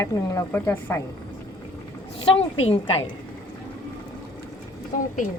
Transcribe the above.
ป๊บหนึ่งเราก็จะใส่ ส้งตีนไก่ ส้งตีน